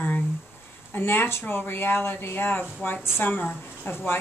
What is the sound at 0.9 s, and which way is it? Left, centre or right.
A woman's voice, left.